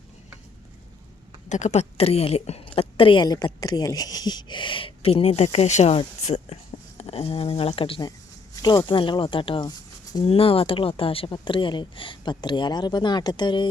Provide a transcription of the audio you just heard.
ഇതൊക്കെ 10 റിയാൽ, 10 റിയാൽ, 10 റിയാൽ. പിന്നെ ഇതൊക്കെ ഷോർട്സ് നിങ്ങളൊക്കെ ഇടുന്നത്. ക്ലോത്ത് നല്ല ക്ലോത്താട്ടോ, ഒന്നും ആവാത്ത ക്ലോത്താണ്. പക്ഷെ 10 റിയാൽ, 10 റിയാൽ പറയുമ്പോൾ നാട്ടിലത്തെ ഒരു.